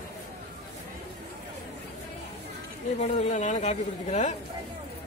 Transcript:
நீ பண்ணதுல நானும் காப்பி குடிச்சுக்கிறேன்.